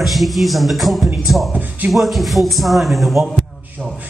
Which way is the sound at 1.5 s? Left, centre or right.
Right.